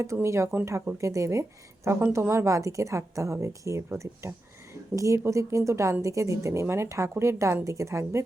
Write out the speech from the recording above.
তুমি যখন ঠাকুরকে দেবে তখন তোমার বাঁদিকে থাকতে হবে ঘিয়ের প্রদীপটা। ঘিয়ের প্রদীপ কিন্তু ডান দিকে দিতে নেই, মানে ঠাকুরের ডান দিকে থাকবে।